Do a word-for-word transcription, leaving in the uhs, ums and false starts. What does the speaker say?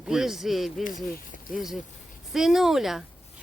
Біжи, біжи, біжи. Синуля.